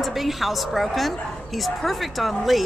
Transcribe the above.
Of being housebroken. He's perfect on leash.